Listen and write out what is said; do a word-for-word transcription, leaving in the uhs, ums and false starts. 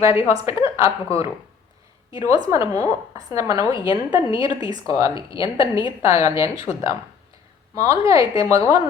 వారి హాస్పిటల్, ఆత్మకూరు. ఈరోజు మనము అసలు మనము ఎంత నీరు తీసుకోవాలి, ఎంత నీరు తాగాలి అని చూద్దాం. మామూలుగా అయితే మగవాళ్ళు.